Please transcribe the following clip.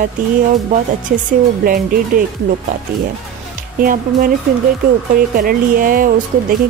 आती है और बहुत अच्छे से वो ब्लेंडेड एक लुक आती है। यहाँ पर मैंने फिंगर के ऊपर ये कलर लिया है और उसको देखें।